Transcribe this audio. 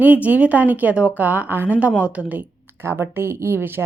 నీ జీవితానికి అది ఒక ఆనందం అవుతుంది. కాబట్టి ఈ విషయాలు.